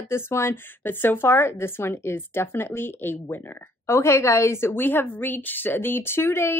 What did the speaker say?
This one, but so far this one is definitely a winner. Okay guys, we have reached the 2-day